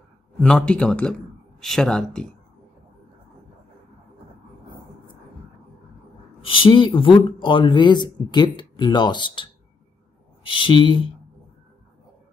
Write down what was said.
Naughty का मतलब शरारती। She would always get lost. She